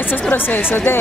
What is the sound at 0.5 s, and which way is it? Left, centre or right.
Speech, left.